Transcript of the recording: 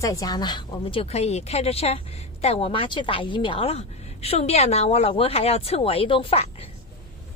在家呢，我们就可以开着车带我妈去打疫苗了。顺便呢，我老公还要蹭我一顿饭。